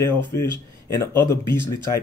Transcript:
Shellfish, and other beastly type.